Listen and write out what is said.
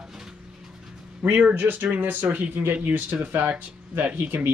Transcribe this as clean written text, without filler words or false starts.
We are just doing this so he can get used to the fact that he can be